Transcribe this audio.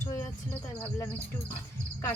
হয়ে যাচ্ছিলো, তাই ভাবলাম একটু।